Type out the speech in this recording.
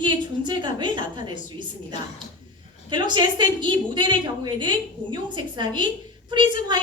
존재감을 나타낼 수 있습니다. 갤럭시 S10 이 모델의 경우에는 공용 색상인 프리즘.